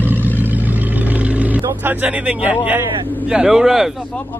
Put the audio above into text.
Don't touch anything yet. Yeah. No revs.